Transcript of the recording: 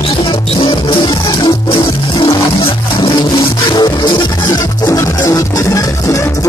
(no speech)